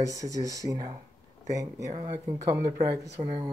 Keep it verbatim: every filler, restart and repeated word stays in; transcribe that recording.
To just, you know, think, you know, I can come to practice when I want.